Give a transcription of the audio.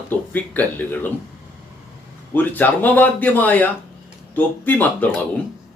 തൊപ്പിക്കല്ലുകളും ഒരു ചർമ്മവാദ്യമായ തൊപ്പിമദ്ദളവും.